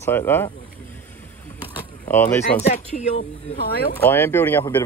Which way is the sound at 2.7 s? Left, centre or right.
Left.